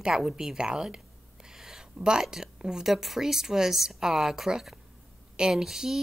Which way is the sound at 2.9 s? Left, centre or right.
Centre.